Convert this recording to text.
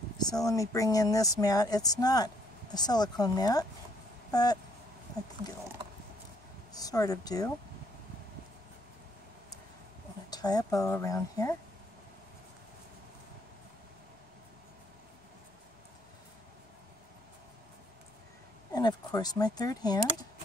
So let me bring in this mat. It's not a silicone mat, but I think it'll sort of do. I'm going to tie a bow around here. And of course my third hand.